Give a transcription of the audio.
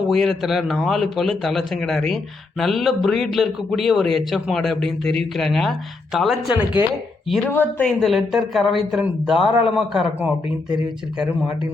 உயரத்தில் 4 பல்லு தலைச்சங்கடாரி, நல்ல ப்ரீடில் இருக்கக்கூடிய ஒரு HF மாடு அப்படின்னு தெரிவிக்கிறாங்க. தலைச்சனுக்கு 25 லிட்டர் கறவை திறன் தாராளமாக கறக்கும் அப்படின்னு தெரிவிச்சிருக்காரு மாட்டின்.